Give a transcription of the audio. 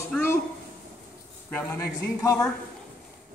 Through, grab my magazine cover.